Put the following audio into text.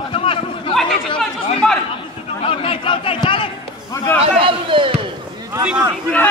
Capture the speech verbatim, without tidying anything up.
Haide, ce faci, o schimbare! Uite aici, uite aici, Alex! Sigur!